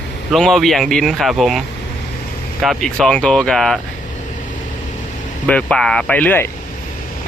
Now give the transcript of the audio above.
ลงมาเหวี่ยงดินครับผม กับอีกสองตัวก็ เบิกป่าไปเรื่อย